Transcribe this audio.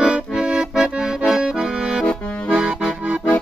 (no speech)